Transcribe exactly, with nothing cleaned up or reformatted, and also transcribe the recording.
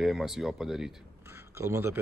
Jo padaryti. Kalbant apie